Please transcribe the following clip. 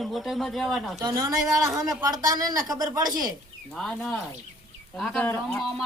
મોટાઈમાં જ રહેવાના છે. તો નાના વાળા સામે પડતા ને ખબર પડશે. ના ના. આખા ગામમાં.